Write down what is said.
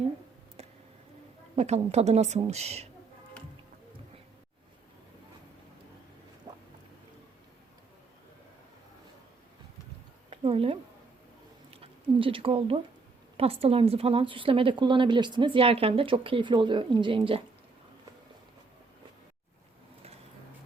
Bakalım tadı nasılmış. Böyle incecik oldu. Pastalarınızı falan süslemede kullanabilirsiniz. Yerken de çok keyifli oluyor ince ince.